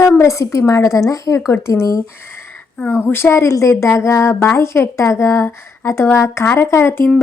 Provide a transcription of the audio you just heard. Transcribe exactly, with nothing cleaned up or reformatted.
Recipe ಮಾಡೋದನ್ನು ಹೇಳ್ಕೊಡ್ತೀನಿ. ಹುಷಾರಿಲ್ಲದೆ ಇದ್ದಾಗ, ಬಾಯಿ ಕೆಟ್ಟಾಗ ಅಥವಾ ಖಾರ ಖಾರ ತಿನ್ಬೇಕು.